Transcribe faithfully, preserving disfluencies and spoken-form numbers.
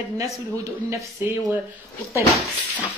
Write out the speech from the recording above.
الناس والهدوء النفسي والطيبه.